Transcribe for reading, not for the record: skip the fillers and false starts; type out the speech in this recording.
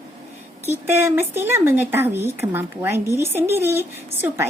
Kita mestilah mengetahui kemampuan diri sendiri supaya